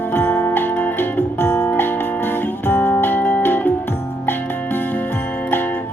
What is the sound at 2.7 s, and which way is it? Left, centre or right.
Music, left.